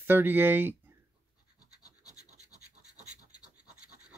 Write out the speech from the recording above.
38.